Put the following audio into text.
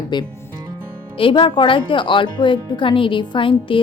এইবার কড়াইতে অল্প একটুখানি রিফাইন তেল।